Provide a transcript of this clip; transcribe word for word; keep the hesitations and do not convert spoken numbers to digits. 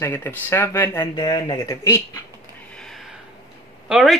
Negative seven, and then negative eight. Alright.